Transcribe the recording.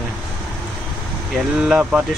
எல்லா பார்ட்டி.